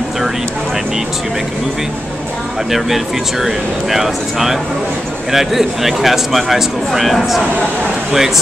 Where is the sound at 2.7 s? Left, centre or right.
Centre.